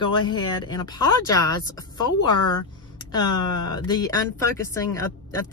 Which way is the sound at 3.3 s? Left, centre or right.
Left.